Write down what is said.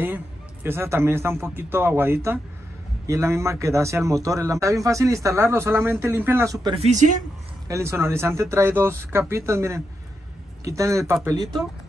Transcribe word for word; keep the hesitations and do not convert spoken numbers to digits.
Esa también está un poquito aguadita y es la misma que da hacia el motor. Está bien fácil instalarlo, solamente limpian la superficie. El insonorizante trae dos capitas, miren. Quitan el papelito.